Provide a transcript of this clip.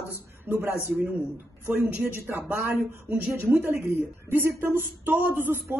No Brasil e no mundo. Foi um dia de trabalho, um dia de muita alegria. Visitamos todos os pontos.